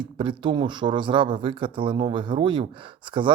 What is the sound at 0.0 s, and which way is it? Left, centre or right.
Speech, right.